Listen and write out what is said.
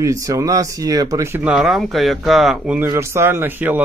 Дивіться, у нас є перехідна рамка, яка універсальна Hella.